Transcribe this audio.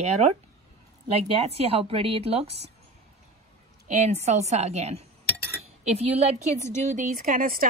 Carrot, like that. See how pretty it looks? And salsa again. If you let kids do these kind of stuff,